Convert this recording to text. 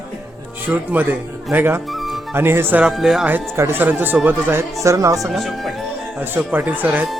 शूटमध्ये, नाही का? आणि हे सर आपले आहेत, काटे सरांच्या सोबतच आहेत. सर, नाव सांगा. अशोक पाटील सर आहेत.